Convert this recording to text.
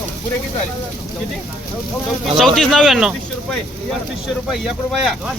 पुरे किती झाले? किती? 3499. 3500 रुपये, 3500 रुपये, 1 रुपया.